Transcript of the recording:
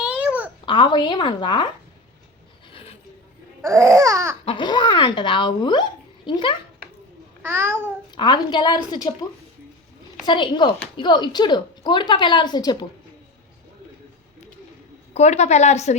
ఆవు ఏమనదా? అమ్మా అంటది ఆవు. ఇంకా ఆవు ఇంకెలా అరుస్తుంది చెప్పు. సరే, ఇంగో ఇగో ఇచ్చుడు, కోడి పాప ఎలా అరుస్తుంది చెప్పు. కోడి పాప ఎలా అరుస్తుంది?